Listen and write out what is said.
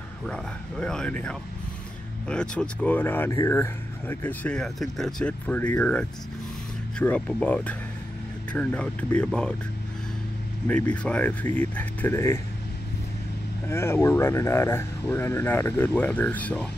Well, anyhow, that's what's going on here. Like I say, I think that's it for the year. I threw up about, it turned out to be about maybe 5 feet today. We're running out of good weather, so.